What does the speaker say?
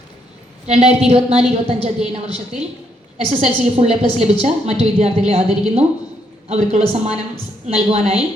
2024-25 അധ്യയന വർഷത്തിൽ SSLC full A+ ലഭിച്ച മറ്റു വിദ്യാർത്ഥികളെ ആദരിക്കുന്നു. അവർക്കുള്ള സമ്മാനം നൽകുവാനായി.